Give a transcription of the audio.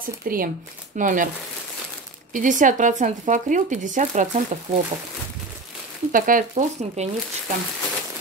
23 номер. 50% акрил, 50% хлопок. Вот такая толстенькая ниточка.